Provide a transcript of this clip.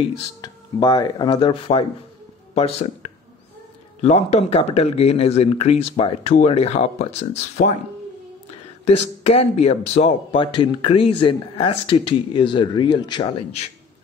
By another 5%. Long-term capital gain is increased by 2.5%. Fine. This can be absorbed, but increase in STT is a real challenge.